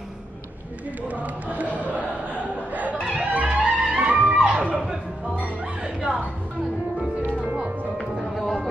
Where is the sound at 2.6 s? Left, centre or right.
Right.